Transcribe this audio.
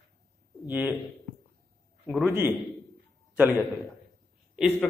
ये गुरुजी चलिए तो इस।